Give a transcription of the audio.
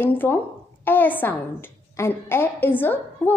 From A sound, and A is a vowel.